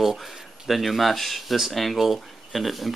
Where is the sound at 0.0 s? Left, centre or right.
Centre.